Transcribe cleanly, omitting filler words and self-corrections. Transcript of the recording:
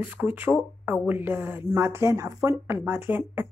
المسكوتشو أو ال madeleine، عفوا ال madeleine.